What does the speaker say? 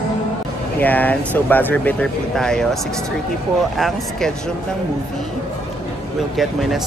Yan, so buzzer beater po tayo. 6:30 po ang schedule ng movie. We'll get muna.